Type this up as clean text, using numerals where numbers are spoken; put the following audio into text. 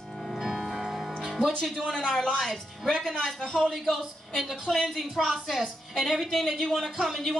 What you're doing in our lives. Recognize the Holy Ghost in the cleansing process and everything that you want to come and you